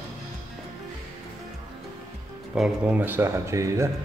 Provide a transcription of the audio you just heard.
برضو مساحة جيدة.